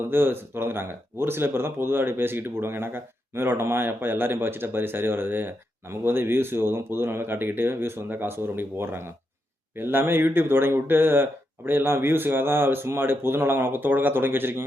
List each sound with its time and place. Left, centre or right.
0.1 s speech: right